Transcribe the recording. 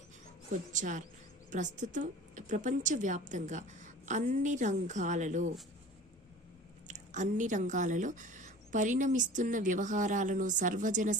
కొచ్చార్. ప్రస్తుతం ప్రపంచవ్యాప్తంగా అన్ని రంగాలలో పరిణమిస్తున్న వ్యవహారాలను సర్వజన.